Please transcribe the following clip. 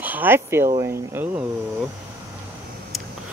Pie filling. Ooh.